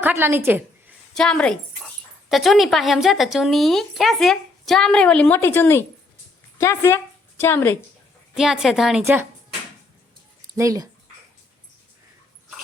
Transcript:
ખાટલા નીચે જામ રહી તો ચૂની પાસે આમ જા. તો ચૂની ક્યાં છે? જામ રહી, ઓલી મોટી ચૂની ક્યાં છે? જામ રહી, ત્યાં છે ધાણી. જા લઈ લે.